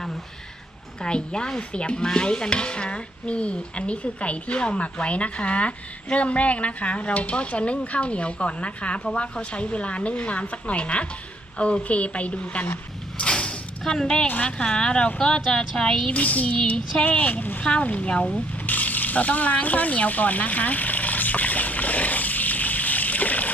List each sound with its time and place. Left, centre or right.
1.0 s a woman's voice: left
2.0 s stir: left
13.1 s mechanisms: left
13.8 s a woman's voice: centre
14.3 s a woman's voice: left
16.0 s stir: left
17.6 s a woman's voice: left
17.8 s stir: left
18.7 s a sound: left